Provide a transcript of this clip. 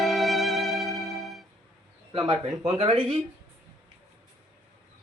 પેલા મારા ભાઈને ફોન કરવા દેજી.